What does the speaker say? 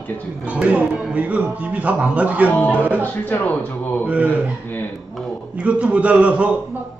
있겠죠. 거의 뭐 이건 입이 다 망가지겠는데. 실제로 저거 네. 예, 뭐 이것도 모자라서. 막.